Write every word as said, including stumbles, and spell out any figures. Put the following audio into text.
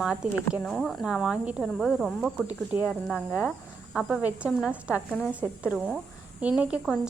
மாற்றி வைக்கணும். நான் வாங்கிட்டு வரும்போது ரொம்ப குட்டி குட்டியாக இருந்தாங்க. அப்போ வச்சோம்னா டக்குன்னு செத்துரும். இன்றைக்கி கொஞ்சம்.